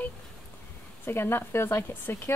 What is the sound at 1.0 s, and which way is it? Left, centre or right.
A woman's voice, left.